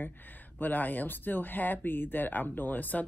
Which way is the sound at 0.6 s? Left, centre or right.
Left.